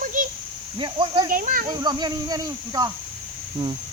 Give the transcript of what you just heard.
เมียโอ้ยโอ้ย ใหญ่มาก โอ้ยรอเมียนี่เมียนี่มึงจ้า